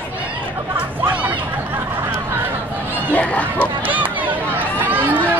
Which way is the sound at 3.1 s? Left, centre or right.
Centre.